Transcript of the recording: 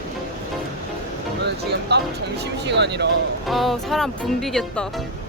오늘 지금 딱 점심시간이라. 아, 사람 붐비겠다.